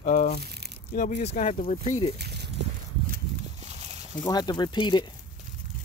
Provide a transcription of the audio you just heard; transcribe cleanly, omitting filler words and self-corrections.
You know, we just gonna have to repeat it. We're gonna have to repeat it.